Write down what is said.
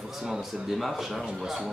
Forcément dans cette démarche, hein, on voit souvent.